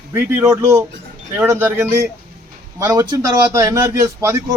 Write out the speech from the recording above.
BT రోడ్లు తేవడం జరిగింది. మనం వచ్చిన తర్వాత ఎన్ఆర్జీఎస్ 10